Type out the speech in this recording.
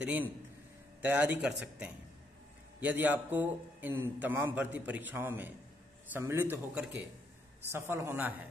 बेहतरीन तैयारी कर सकते हैं। यदि आपको इन तमाम भर्ती परीक्षाओं में सम्मिलित होकर के सफल होना है।